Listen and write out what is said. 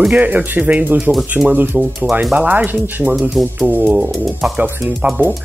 Eu te mando junto a embalagem, te mando junto o papel pra você limpar a boca.